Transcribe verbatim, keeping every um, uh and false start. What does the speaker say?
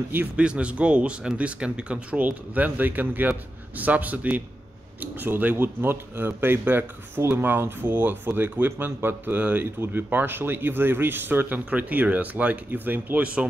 If business goes and this can be controlled, then they can get subsidy. So they would not uh, pay back full amount for, for the equipment, but uh, it would be partially if they reach certain criteria, like if they employ so.